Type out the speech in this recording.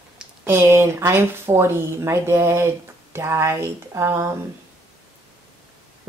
And I'm 40. My dad died.